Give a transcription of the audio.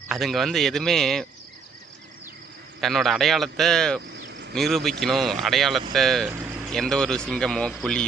அதுங்க வந்து எதுவுமே தன்னோட அடையாளத்தை நிரூபிக்கணும், அடையாளத்தை எந்த ஒரு சிங்கமோ புலியோ.